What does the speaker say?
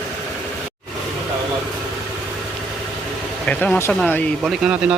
Ito, masa na ibalik na natin.